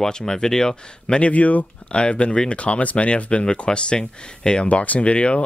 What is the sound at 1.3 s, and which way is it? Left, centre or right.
Speech, left.